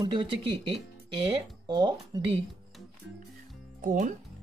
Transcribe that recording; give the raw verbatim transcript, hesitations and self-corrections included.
কোণটি হচ্ছে কি এই এ ও ডি কোণ।